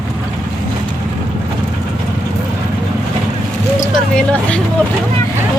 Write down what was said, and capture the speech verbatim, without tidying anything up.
ઉપર મેલો. મોટું.